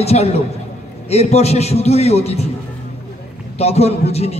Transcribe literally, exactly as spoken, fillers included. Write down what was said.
ছাড়লো, এরপর সে শুধুই অতিথি। তখন বুঝিনি।